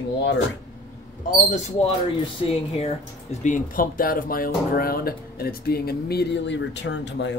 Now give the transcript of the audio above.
Water. All this water you're seeing here is being pumped out of my own ground, and it's being immediately returned to my